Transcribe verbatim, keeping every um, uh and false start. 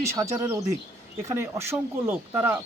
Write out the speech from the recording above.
হাজারের অধিক। এখানে অসংখ্য লোক তারা।